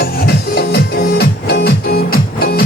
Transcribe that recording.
(no speech)